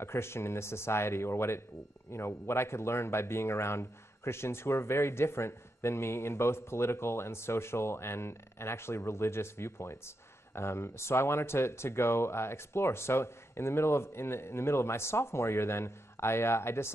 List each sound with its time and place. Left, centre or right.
0.0 s speech: left